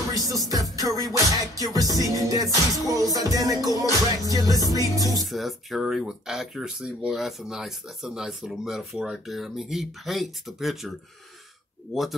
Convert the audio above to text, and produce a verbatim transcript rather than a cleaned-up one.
So Steph Curry with accuracy. Dead Sea Scrolls identical miraculously. Two Seth Curry with accuracy. Boy, that's a nice, that's a nice little metaphor right there. I mean, he paints the picture what the